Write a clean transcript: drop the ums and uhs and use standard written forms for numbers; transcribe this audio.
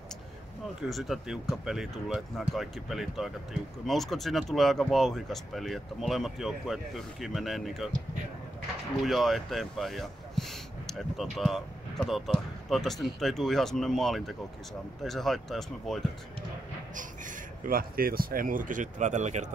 No kyllä sitä tiukka peli tulee, että nämä kaikki pelit on aika tiukkoja. Mä uskon, että siinä tulee aika vauhikas peli, että molemmat joukkueet pyrkii menemään niin lujaa eteenpäin ja katsotaan. Toivottavasti nyt ei tule ihan semmoinen maalintekokisa, mutta ei se haittaa, jos me voitetaan. Hyvä, kiitos. Ei muuta kysyttävää tällä kertaa.